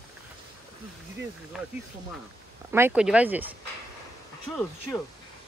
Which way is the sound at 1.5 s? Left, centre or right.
Centre.